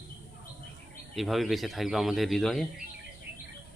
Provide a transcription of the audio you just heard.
এভাবে বেঁচে থাকবে আমাদের হৃদয়ে।